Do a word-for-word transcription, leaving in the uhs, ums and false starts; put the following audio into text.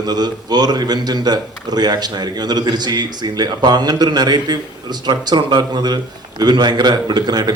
വരുന്നത് വേറൊരു ഇവന്റിന്റെ റിയാക്ഷൻ ആയിരിക്കും. എന്നിട്ട് തിരിച്ച് ഈ സീനിലെ. അപ്പൊ അങ്ങനത്തെ ഒരു നെറേറ്റീവ്, ഒരു സ്ട്രക്ചർ ഉണ്ടാക്കുന്നതിൽ വിപിൻ ഭയങ്കര മിടുക്കനായിട്ട്.